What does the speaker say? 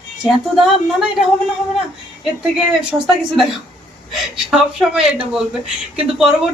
এত দাম, না না এটা হবে না, হবে না, এর থেকে সস্তা কিছু দেখো, সব সময় এটা বলবে। কিন্তু পরবর্তী